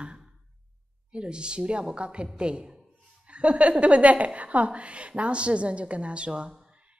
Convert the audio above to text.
彼就是修了无够彻底，对不对？哈，然后世尊就跟他说。